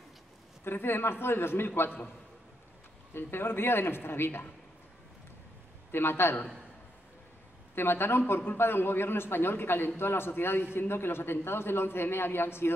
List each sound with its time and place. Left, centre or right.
0.7 s a man's voice: left
3.2 s a man's voice: left
5.9 s a man's voice: left
7.7 s a man's voice: left